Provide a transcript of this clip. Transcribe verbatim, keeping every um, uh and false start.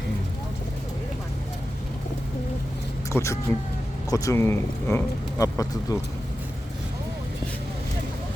음. 고층 고층 어? 아파트도.